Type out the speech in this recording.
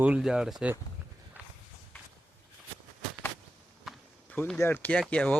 ફૂલ ઝાડ છે. ફૂલ ઝાડ ક્યાં ક્યાં?